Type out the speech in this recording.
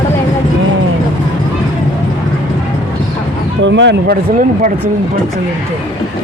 போதுமா? நிப்பாட்ட சொல்லு, நிப்பாட்ட சொல்லு, நிப்பாட்ட சொல்லு.